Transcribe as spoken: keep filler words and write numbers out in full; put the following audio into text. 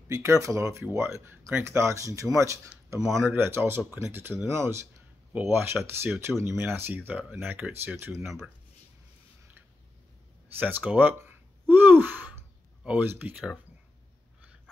Be careful though, if you crank the oxygen too much, the monitor that's also connected to the nose will wash out the C O two and you may not see the inaccurate C O two number. Sats go up. Woo! Always be careful.